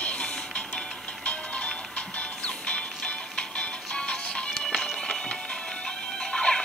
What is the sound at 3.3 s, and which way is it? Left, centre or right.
Music, left.